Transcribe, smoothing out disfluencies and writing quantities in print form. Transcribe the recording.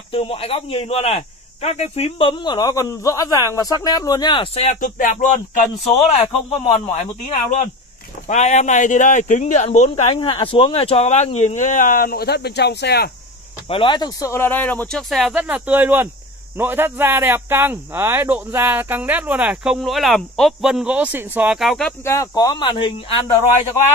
Từ mọi góc nhìn luôn này. Các cái phím bấm của nó còn rõ ràng và sắc nét luôn nhá. Xe cực đẹp luôn, cần số này không có mòn mỏi một tí nào luôn. Và em này thì đây, kính điện 4 cánh hạ xuống này cho các bác nhìn cái nội thất bên trong xe. Phải nói thực sự là đây là một chiếc xe rất là tươi luôn. Nội thất da đẹp căng, đấy, độn da căng đét luôn này, không lỗi lầm. Ốp vân gỗ xịn sò cao cấp, có màn hình Android cho các bác.